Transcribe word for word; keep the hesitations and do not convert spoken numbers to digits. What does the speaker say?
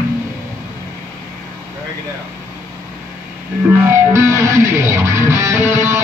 Drag it out.